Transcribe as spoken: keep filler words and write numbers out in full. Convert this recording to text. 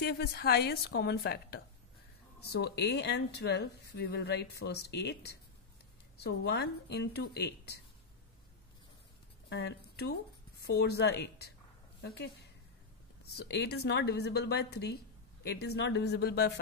F is highest common factor. So A and twelve, we will write first eight. So one into eight and two fours are eight. Okay, so eight is not divisible by three, eight is not divisible by five.